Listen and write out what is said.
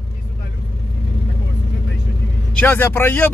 Сейчас я проеду.